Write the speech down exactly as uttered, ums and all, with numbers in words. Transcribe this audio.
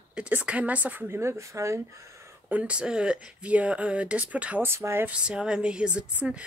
Es ist kein Meister vom Himmel gefallen. Und äh, wir äh, Desperate Housewives, ja, wenn wir hier sitzen,